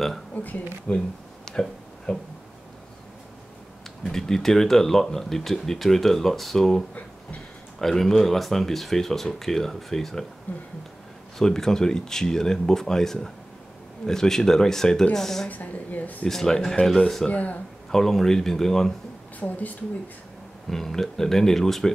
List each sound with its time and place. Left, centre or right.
0.3 s speech: left
0.9 s a sound: centre
4.1 s speech: centre
7.8 s speech: centre
10.5 s speech: left
11.3 s speech: centre
15.4 s speech: left
16.3 s speech: centre
17.3 s speech: left
17.9 s speech: centre
19.4 s speech: left
20.7 s speech: centre